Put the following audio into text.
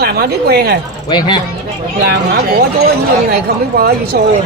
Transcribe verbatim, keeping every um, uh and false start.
Làm ở biết quen rồi. Quen ha. Làm ở của chú Nhung này không biết bao nhiêu xô.